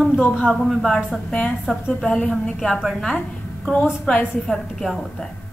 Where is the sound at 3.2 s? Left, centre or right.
Centre.